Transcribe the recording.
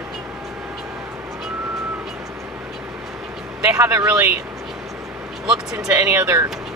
They haven't really looked into any other